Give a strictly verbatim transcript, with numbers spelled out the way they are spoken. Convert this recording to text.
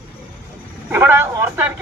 ഇവിടെ ഓർത്താൻ.